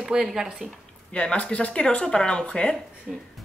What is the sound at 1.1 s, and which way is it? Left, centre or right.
Speech, left.